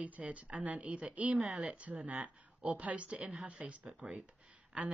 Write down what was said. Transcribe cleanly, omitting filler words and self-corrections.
And then either email it to Lynette or post it in her Facebook group. And